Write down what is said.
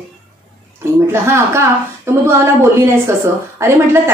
मी म्हटलं, "हां, का?" तर मग तू आम्हाला बोलली नाहीस कसं? अरे म्हटलं.